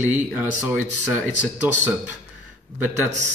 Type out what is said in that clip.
So it's a toss-up, but that's